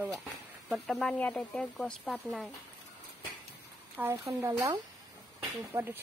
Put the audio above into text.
বৰ্তমান ইয়াত এতিয়া গছ পাত নাই। আৰু এখন দলং ওপৰত উঠি।